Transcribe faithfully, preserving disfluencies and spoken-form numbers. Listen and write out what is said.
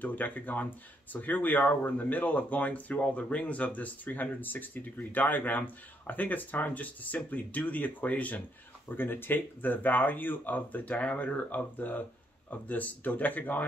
dodecagon. So here we are, we're in the middle of going through all the rings of this three hundred sixty degree diagram. I think it's time just to simply do the equation. We're going to take the value of the diameter of the of this dodecagon.